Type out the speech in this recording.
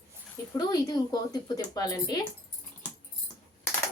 ఇప్పుడు ఇది ఇంకో తిప్పు తిప్పాలండి.